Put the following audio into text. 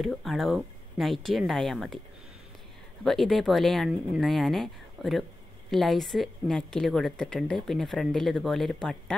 ഒരു അളവ് നൈറ്റി ഉണ്ടായാൽ മതി. അപ്പോൾ ഇതേപോലെയാണ് ഞാൻ ഒരു ലൈസ് നെക്കിൽ കൊടുത്തിട്ടുണ്ട്. പിന്നെ ഫ്രണ്ടിൽ ഇതുപോലെ ഒരു പട്ട.